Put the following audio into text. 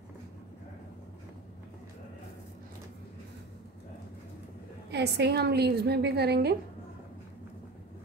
ऐसे ही हम लीव्स में भी करेंगे।